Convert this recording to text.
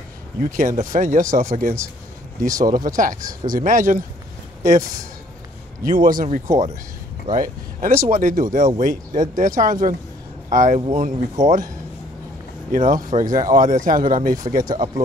you can defend yourself against these sort of attacks. Because imagine if you wasn't recorded, right? And this is what they do. They'll wait. There are times when I won't record, for example, or there are times when I may forget to upload.